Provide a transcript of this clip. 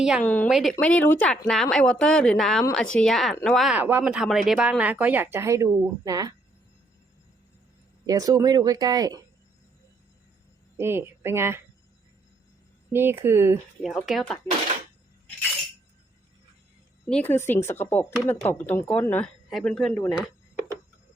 ยังไม่ได้รู้จักน้ำไอวอเตอร์หรือน้ำอัจฉริยะนะว่ามันทำอะไรได้บ้างนะ ก็อยากจะให้ดูนะ เดี๋ยวซูมให้ดูใกล้ๆ นี่เป็นไง นี่คือ เดี๋ยวเอาแก้วตักอยู่ นี่คือสิ่งสกปรกที่มันตกอยู่ตรงก้นนะ ให้เพื่อนๆดูนะ